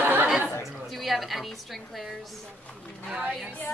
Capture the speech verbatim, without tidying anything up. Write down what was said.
Is, do we have any string players in the audience?